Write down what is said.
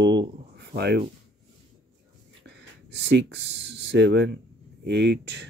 5 6 7 8.